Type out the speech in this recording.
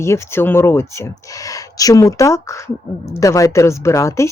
В цьому році. Чому так? Давайте розбиратись.